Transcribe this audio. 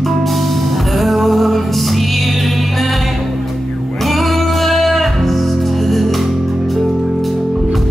I wanna see you tonight, one last time.